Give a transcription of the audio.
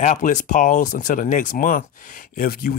Applets paused until the next month. If you